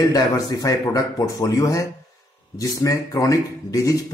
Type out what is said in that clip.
Diversified product portfolio है, जिसमें chronic disease.